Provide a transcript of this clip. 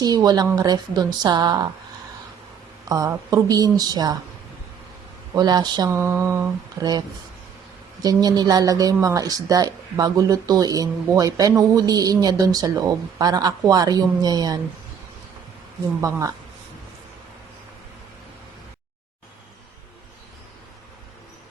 Walang ref doon sa probinsya. Wala siyang ref. Diyan niya nilalagay yung mga isda bago lutuin. Buhay pa. Huhuliin niya doon sa loob. Parang aquarium niya yan. Yung banga.